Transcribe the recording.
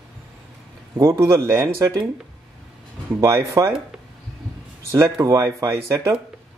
Go to the LAN setting, Wi-Fi, select Wi-Fi setup.